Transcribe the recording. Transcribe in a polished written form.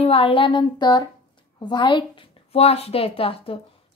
वाळल्यानंतर white wash द्यायचा असतो.